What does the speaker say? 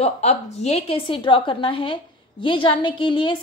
तो अब ये कैसे ड्रॉ करना है ये जानने के लिए।